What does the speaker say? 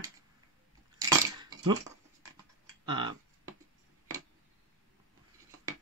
Oh.